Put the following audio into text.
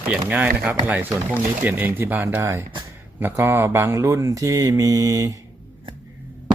เปลี่ยนง่ายนะครับอะไหล่ส่วนพวกนี้เปลี่ยนเองที่บ้านได้ แล้วก็บางรุ่นที่มี